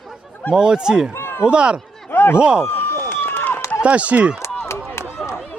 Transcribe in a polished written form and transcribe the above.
Молодці. Удар! Гол! Тащи!